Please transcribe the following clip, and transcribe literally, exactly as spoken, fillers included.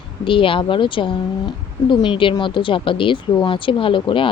দিয়ে আবারও চা দু মিনিটের মতো চাপা দিয়ে স্লো আঁচে ভালো করে।